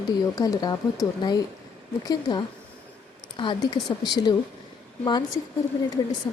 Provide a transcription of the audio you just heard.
యోగాలు రాబోతున్నాయి. ముఖ్యంగా ఆర్థిక సమస్యలు, మానసికపరమైనటువంటి